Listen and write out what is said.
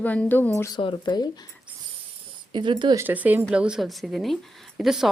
ಬಂದು 3000 ರೂಪಾಯಿ. ಇದ್ರದ್ದು ಅಷ್ಟೇ ಸೇಮ್ ಬ್ಲೌಸ್ ಹೊಲಿಸಿದ್ದೀನಿ. ಇದು.